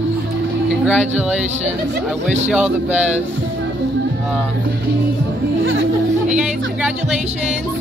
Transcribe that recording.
Congratulations. I wish you all the best. Hey guys, congratulations.